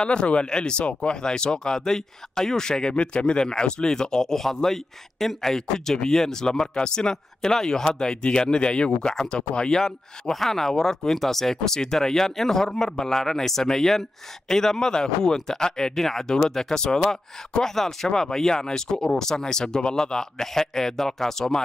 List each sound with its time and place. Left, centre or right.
0.0 s speech: left